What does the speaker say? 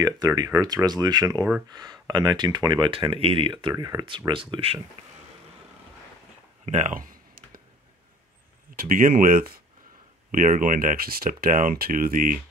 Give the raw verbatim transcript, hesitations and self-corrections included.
At thirty hertz resolution or a nineteen twenty by ten eighty at thirty hertz resolution. Now, to begin with, we are going to actually step down to the